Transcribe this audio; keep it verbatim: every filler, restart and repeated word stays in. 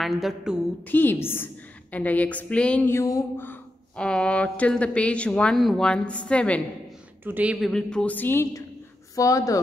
And the Two Thieves, and I explain you uh, till the page one one seven. Today we will proceed further.